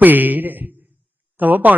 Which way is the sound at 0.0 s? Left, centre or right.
Right.